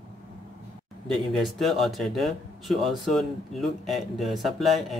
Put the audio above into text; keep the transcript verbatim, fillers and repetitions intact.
The investor or trader should also look at the supply.